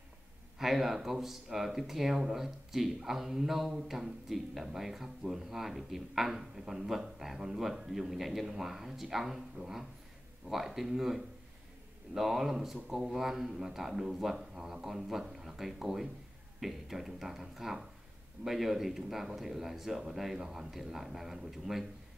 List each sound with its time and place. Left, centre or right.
0.6 s speech: centre